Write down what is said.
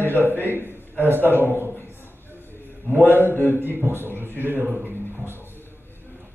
Déjà fait un stage en entreprise? Moins de 10%. Je suis généreux pour les 10%.